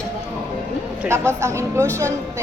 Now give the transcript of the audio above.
Tapos ang inclusion.